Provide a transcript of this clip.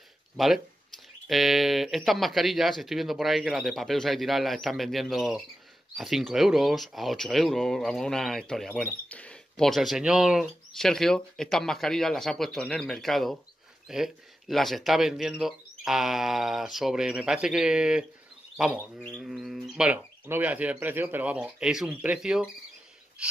¿Vale? Estas mascarillas, estoy viendo por ahí que las de papel usar y tirar las están vendiendo a 5 euros, a 8 euros, vamos, una historia. Bueno, pues el señor Sergio estas mascarillas las ha puesto en el mercado, las está vendiendo a sobre, me parece que, vamos, bueno, no voy a decir el precio, pero vamos, es un precio.